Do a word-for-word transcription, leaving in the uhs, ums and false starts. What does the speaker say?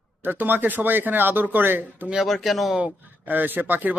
তা তোমাকে সবাই এখানে আদর করে, তুমি আবার কেন আহ, সে পাখির?